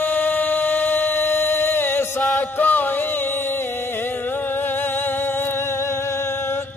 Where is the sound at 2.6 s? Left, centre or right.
Left.